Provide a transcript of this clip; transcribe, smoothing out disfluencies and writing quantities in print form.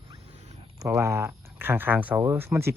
เพราะว่าข้างๆเสามันสิ